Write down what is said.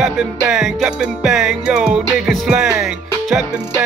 Trap and bang, yo, nigga slang. Trap and bang.